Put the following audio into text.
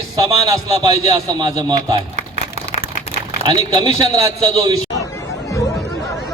समान असला पाहिजे असं माझं मत आहे. आणि कमिशन राजचा जो विषय.